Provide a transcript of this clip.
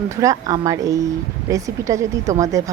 বন্ধুরা, আমার এই রেসিপিটা যদি তোমাদের